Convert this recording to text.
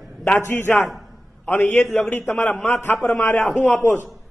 દાજી જાય. અને એ જ લગડી તમારા માથા પર મારે, હું આપો છો?